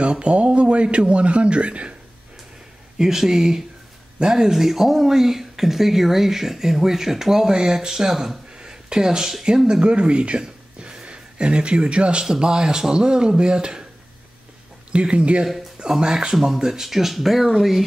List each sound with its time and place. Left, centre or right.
0.0 s a sound: right
0.8 s speech: right
3.0 s speech: centre
8.5 s a sound: centre
9.7 s speech: right
14.9 s speech: right; by 17.8 s centre